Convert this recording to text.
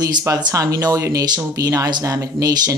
East. By the time you know, your nation will be an Islamic nation.